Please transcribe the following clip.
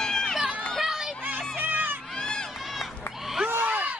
Good!